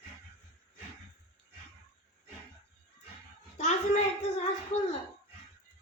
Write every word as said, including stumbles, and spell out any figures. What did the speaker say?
असं नाही, तसं असं खोल ना.